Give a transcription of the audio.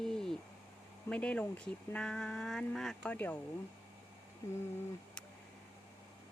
ไม่ได้ลงคลิปนานมากก็เดี๋ยว